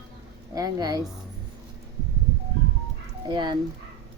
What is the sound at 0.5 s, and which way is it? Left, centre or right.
Speech, centre.